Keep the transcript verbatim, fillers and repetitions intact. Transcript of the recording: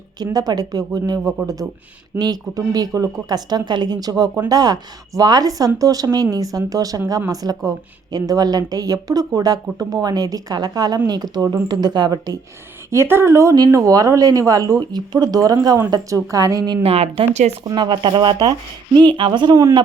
కింద పడిపోనివ్వకూడదు. నీ కుటుంబీకులకు కష్టం కలిగించుకోకుండా వారి సంతోషమే నీ సంతోషంగా మసలుకో. ఎందువల్లంటే ఎప్పుడు కూడా కుటుంబం అనేది కలకాలం నీకు తోడుంటుంది కాబట్టి. ఇతరులు నిన్ను ఓర్వలేని వాళ్ళు ఇప్పుడు దూరంగా ఉండొచ్చు, కానీ నిన్ను అర్థం చేసుకున్న తర్వాత నీ అవసరం ఉన్న.